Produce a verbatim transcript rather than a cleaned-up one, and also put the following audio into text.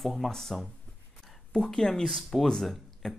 Formação. Por que a minha esposa é